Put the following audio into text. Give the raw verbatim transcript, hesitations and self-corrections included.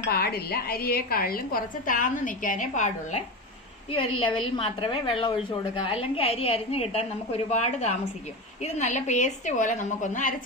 പാടില്ല. അരിയേക്കാളിലും കുറച്ച് താന്ന് നിൽക്കാനേ പാടുള്ളേ. ഈ ഒരു ലെവലിൽ മാത്രമേ വെള്ളം ഒഴിച്ചു കൊടുക്കുക, അല്ലെങ്കിൽ അരി അരിഞ്ഞു കിട്ടാൻ നമുക്ക് ഒരുപാട് താമസിക്കും. ഇത് നല്ല പേസ്റ്റ് പോലെ നമുക്കൊന്ന് അരച്ച്.